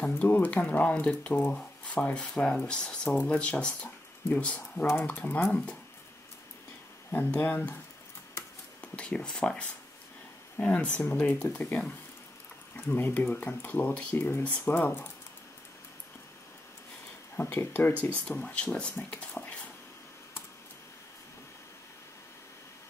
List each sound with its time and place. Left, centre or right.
0.2 s speech: left
7.1 s speech: left
8.8 s speech: centre
12.8 s speech: left
17.4 s speech: left
18.1 s speech: centre